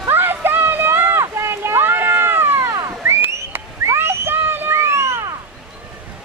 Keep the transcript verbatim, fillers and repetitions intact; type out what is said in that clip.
Vai, Célia! Bora! Vai, Célia!